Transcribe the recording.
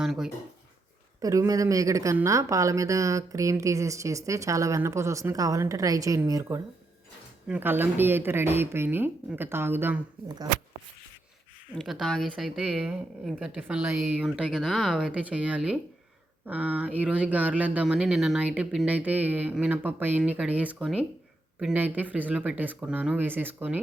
అనుకో. పెరుగు మీద మేగడ కన్నా పాల మీద క్రీమ్ తీసేసి చేస్తే చాలా వెన్నపూస వస్తుంది. కావాలంటే ట్రై చేయండి మీరు కూడా. ఇంకా అల్లం టీ అయితే రెడీ అయిపోయినాయి. ఇంకా తాగుదాం. ఇంకా ఇంకా తాగేసి అయితే ఇంకా టిఫిన్లు అవి ఉంటాయి కదా, అవి అయితే చేయాలి. ఈరోజు గారెలు వేద్దామని నిన్న నైట్ పిండి అయితే మినపప్పు అవన్నీ కడిగేసుకొని పిండి అయితే ఫ్రిడ్జ్లో పెట్టేసుకున్నాను వేసేసుకొని.